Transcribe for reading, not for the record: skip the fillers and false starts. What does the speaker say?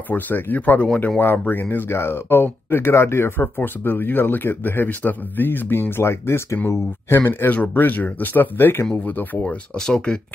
For a second, you're probably wondering why I'm bringing this guy up. Oh, a good idea of her force ability. You got to look at the heavy stuff these beings like this can move. Him and Ezra Bridger, the stuff they can move with the Force. Ahsoka.